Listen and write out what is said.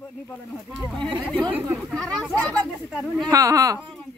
ହଁ, ହଁ।